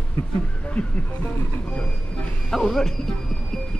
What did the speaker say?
Oh, right.